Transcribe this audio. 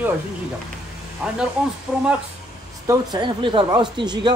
120 جيجا. عندنا ال 11 Pro Max 96 في لتر 64 جيجا.